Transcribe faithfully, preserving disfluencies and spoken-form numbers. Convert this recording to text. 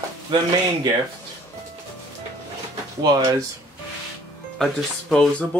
The main gift was a disposable